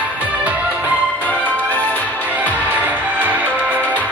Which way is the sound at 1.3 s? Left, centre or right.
Centre.